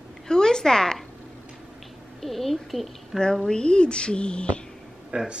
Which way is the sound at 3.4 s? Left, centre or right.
Left.